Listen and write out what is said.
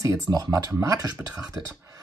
Jetzt noch mathematisch betrachtet.